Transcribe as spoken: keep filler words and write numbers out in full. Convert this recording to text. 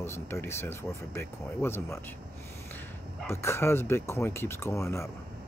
and thirty cents worth of Bitcoin. It wasn't much. Because Bitcoin keeps going up,